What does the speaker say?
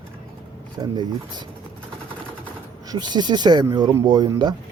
Sen de git. Şu sisi sevmiyorum bu oyunda.